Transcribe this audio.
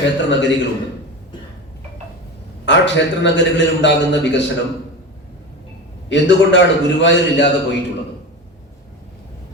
ക്ഷേത്ര നഗരികളുണ്ട്. ആ ക്ഷേത്ര നഗരികളിൽ ഉണ്ടാകുന്ന വികസനം എന്തുകൊണ്ടാണ് ഗുരുവായൂർ ഇല്ലാതെ പോയിട്ടുള്ളത്?